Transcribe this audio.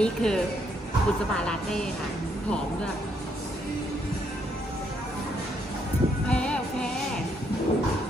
นี่คือบุษบาลาเต้ค่ะ หอมด้วย โอเคโอเค